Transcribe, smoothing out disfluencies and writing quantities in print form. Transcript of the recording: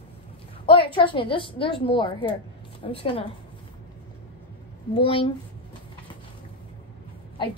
Oh yeah, trust me, there's more. Here, I'm just gonna boing. I